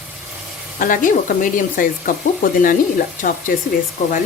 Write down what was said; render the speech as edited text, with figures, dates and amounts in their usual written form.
అలాగే ఒక medium size cup పుదీనాని ఇలా చాప్ చేసి వేసుకోవాలి.